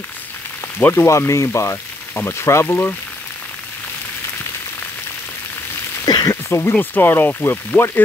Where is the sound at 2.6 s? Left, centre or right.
Left.